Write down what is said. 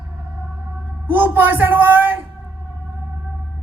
Who passed away?